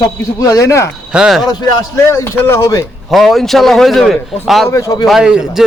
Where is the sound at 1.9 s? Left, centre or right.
Left.